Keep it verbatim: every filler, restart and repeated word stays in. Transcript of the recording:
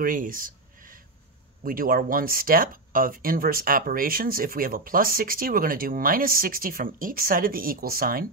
Degrees. We do our one step of inverse operations. If we have a plus sixty, we're gonna do minus sixty from each side of the equal sign.